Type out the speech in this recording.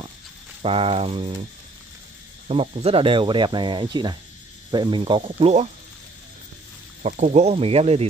Và nó mọc rất là đều và đẹp này anh chị này. Vậy mình có khúc lũa hoặc khúc gỗ mình ghép lên thì.